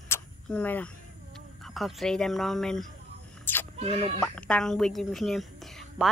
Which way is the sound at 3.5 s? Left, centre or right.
Centre.